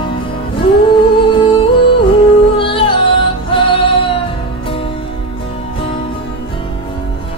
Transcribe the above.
Ooh, love hurts.